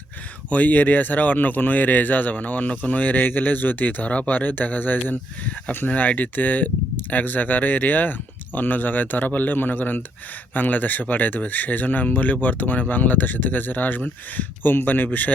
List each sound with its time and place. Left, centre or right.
0.5 s speech: left